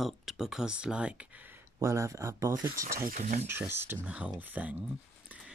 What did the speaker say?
Hooked because, like, well, I've bothered to take an interest in the whole thing.